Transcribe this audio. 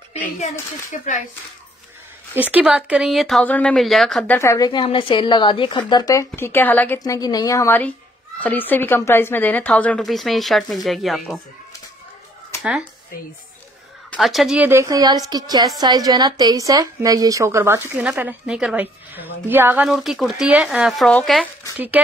Pink unstitch के price. इसकी बात करें, ये 1000 में मिल जाएगा। खद्दर फैब्रिक में हमने सेल लगा दी है खद्दर पे, ठीक है। हालांकि इतने की नहीं है हमारी, खरीद से भी कम प्राइस में देने, 1000 रुपीज में ये शर्ट मिल जाएगी आपको। हैं? 23। अच्छा जी, ये देख लें यार, इसकी चेस्ट साइज जो है ना 23 है। मैं ये शो करवा चुकी हूँ ना पहले, नहीं करवाई। ये आगा नूर की कुर्ती है, फ्रॉक है, ठीक है।